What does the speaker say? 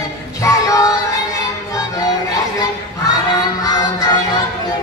Keloğlanım budur özüm, haram malda yoktur.